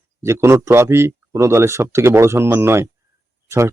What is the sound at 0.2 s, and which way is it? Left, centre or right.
Speech, right.